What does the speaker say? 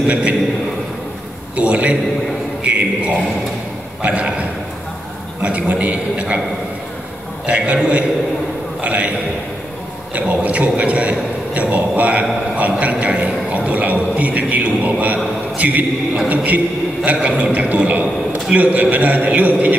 มันเป็น ตัวเล่นเกมของ ปัญหา มาถึงวันนี้นะครับ แต่ก็ด้วย อะไร จะบอกว่าโชคก็ใช่ จะบอกว่าความตั้งใจของตัวเราที่ตะกี้ลุงบอกว่าชีวิตเราต้องคิดและกำหนดจากตัวเรา เลือกเกิดมาได้แต่เลือกที่จะ